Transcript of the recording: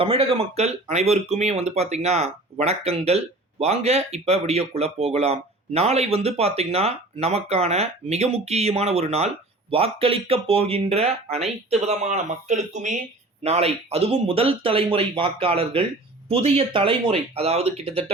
தமிழக மக்கள் அனைவருக்குமே வந்து பார்த்தீங்கன்னா வணக்கங்கள். வாங்க இப்ப வீடியோக்குள்ள போகலாம். நாளை வந்து பார்த்தீங்கன்னா நமக்கான மிக முக்கியமான ஒரு நாள். வாக்களிக்க போகின்ற அனைத்து விதமான மக்களுக்குமே நாளை, அதுவும் முதல் தலைமுறை வாக்காளர்கள், புதிய தலைமுறை, அதாவது கிட்டத்தட்ட.